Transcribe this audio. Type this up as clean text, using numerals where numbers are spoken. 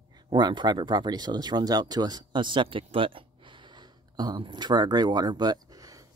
We're on private property, so this runs out to a septic, but for our gray water. But